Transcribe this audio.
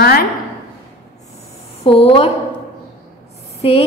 1 4 6.